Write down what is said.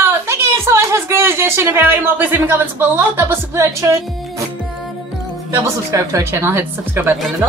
Thank you so much. It was great suggestion. If you have any more, please leave me comments below. Double subscribe to our channel. Hit the subscribe button and the bell.